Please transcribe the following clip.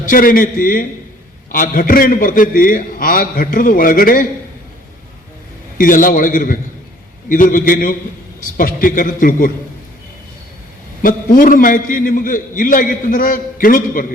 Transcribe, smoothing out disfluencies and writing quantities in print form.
Structure ಏನೈತಿ, ಆ ಘಟ್ರ ಏನು ಬರ್ತೈತಿ, ಆ ಘಟ್ರದ ಒಳಗಡೆ ಇದೆಲ್ಲ ಒಳಗಿರ್ಬೇಕು. ಇದ್ರ ಬಗ್ಗೆ ನೀವು ಸ್ಪಷ್ಟೀಕರಣ ತಿಳ್ಕೊರಿ. ಮತ್ತು ಪೂರ್ಣ ಮಾಹಿತಿ ನಿಮ್ಗೆ ಇಲ್ಲ ಆಗಿತ್ತಂದ್ರೆ ಕೇಳುತ್ತ ಬರ್ರಿ.